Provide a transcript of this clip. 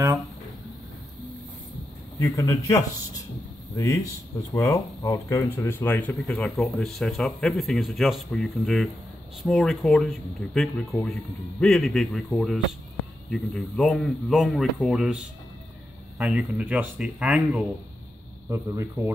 Now, you can adjust these as well. I'll go into this later because I've got this set up. Everything is adjustable. You can do small recorders, you can do big recorders, you can do really big recorders, you can do long, long recorders, and you can adjust the angle of the recorder.